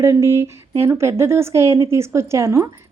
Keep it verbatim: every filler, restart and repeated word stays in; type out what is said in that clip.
చూడండి, నేను పెద్ద దోసకాయని తీసుకొచ్చాను.